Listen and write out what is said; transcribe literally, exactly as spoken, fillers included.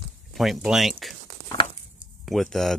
Point blank with a